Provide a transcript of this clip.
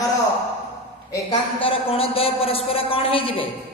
ଏକାନ୍ତର କୋଣ ଦ୍ୱୟ ପରସ୍ପର କ'ଣ ହେଇଯିବେ?